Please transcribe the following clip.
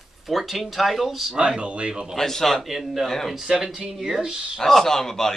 14 titles. Right. Unbelievable. In 17 years. I saw him about a